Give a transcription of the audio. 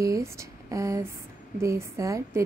Taste, as they said, they